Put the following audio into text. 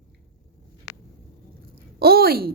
ওই।